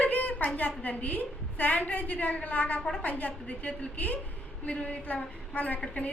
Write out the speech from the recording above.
పనిచేస్తుందండి. శానిటైజర్ లాగా కూడా పనిచేస్తుంది చేతులకి. మీరు ఇట్లా మనం ఎక్కడికైనా.